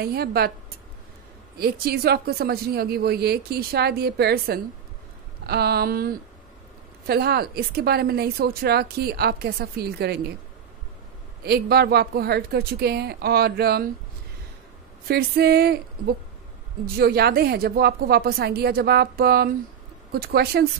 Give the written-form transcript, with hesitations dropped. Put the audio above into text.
नहीं है, बट एक चीज़ जो आपको समझनी होगी वो ये कि शायद ये पर्सन फिलहाल इसके बारे में नहीं सोच रहा कि आप कैसा फील करेंगे। एक बार वो आपको हर्ट कर चुके हैं और फिर से वो जो यादें हैं जब वो आपको वापस आएंगी या जब आप कुछ क्वेश्चंस।